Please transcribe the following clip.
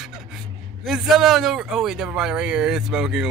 There's somehow no. Oh wait, never mind. Right here, it's smoking.